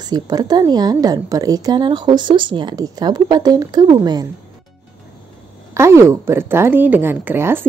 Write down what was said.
Pertanian dan perikanan khususnya di Kabupaten Kebumen. Ayo bertani dengan kreasi.